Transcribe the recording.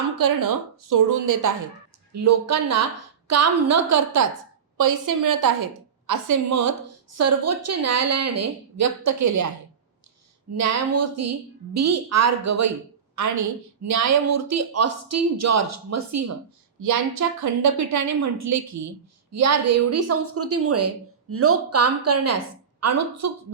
करणं सोडून देत आहेत. लोकांना काम न करताच पैसे मिळत आहेत, असे मत सर्वोच्च न्यायालयाने व्यक्त केले आहे. न्यायमूर्ती BR Gavai आणि न्यायमूर्ती ऑस्टिन जॉर्ज मसीह यांच्या खंडपीठाने म्हटले की, या रेवडी संस्कृतीमुळे लोक काम करण्यास अनुत्सुक.